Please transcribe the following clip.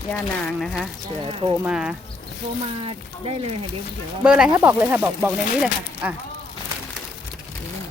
ย่านางนะคะเผื่อโทรมา โทรมาได้เลยค่ะเดี๋ยว เบอร์อะไรคะบอกเลยค่ะ บอกในนี้เลยค่ะอ่ะ